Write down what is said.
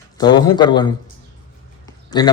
તો હવે શું કરવાનું? એના?